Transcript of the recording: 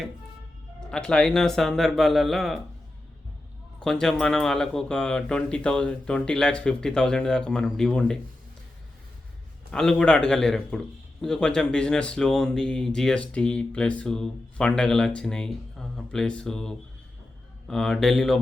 అట్లా అయిన సందర్భాలలో కొంచెం మనం వాళ్ళకు ఒక 20,000, 20 lakhs 50,000 దాకా మనం డ్యూ ఉండే, వాళ్ళు కూడా అడగలేరు ఎప్పుడు. ఇక కొంచెం బిజినెస్ స్లో ఉంది, జిఎస్టీ ప్లస్ పండగలు వచ్చినాయి, ప్లస్ ఢిల్లీలో.